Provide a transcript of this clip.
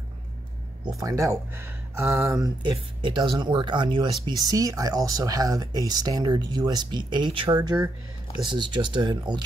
We'll find out. If it doesn't work on USB-C, I also have a standard USB-A charger. This is just an old